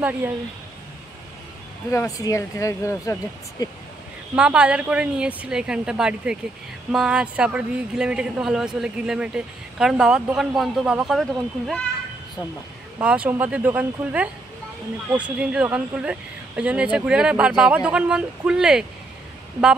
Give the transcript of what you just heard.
বাড়ি যাবে। আমার সিরিয়াল টিরিয়ালগুলো সব যাচ্ছে। মা বাজার করে নিয়ে এসেছিলো এখানটা বাড়ি থেকে মাছ, তারপরে দিয়ে গিলে মেটে খেতে ভালোবাসে বলে গিলে মেটে, কারণ বাবার দোকান বন্ধ। বাবা কবে দোকান খুলবে? সোমবার। বাবা সোমবার দিন দোকান খুলবে, মানে পরশু দিন দোকান খুলবে, ওই জন্য এসে ঘুরে গেলে। বাবার দোকান বন্ধ খুললে বাবা।